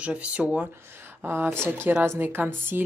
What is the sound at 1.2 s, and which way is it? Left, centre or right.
Speech, right.